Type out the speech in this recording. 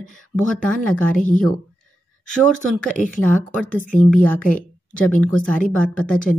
बहुत तान लगा रही हो। शोर सुनकर इखलाक और तस्लीम भी आ गए। जब इनको सारी बात पता चली।